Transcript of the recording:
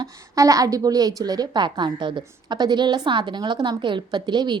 നല്ല അടിപൊളിയായിട്ടുള്ളൊരു പാക്കാണ് കേട്ടോ അത്. അപ്പോൾ ഇതിലുള്ള സാധനങ്ങളൊക്കെ നമുക്ക് എളുപ്പത്തിൽ